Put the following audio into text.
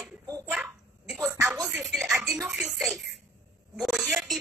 Pourquoi? Because I did not feel safe. Boyebi.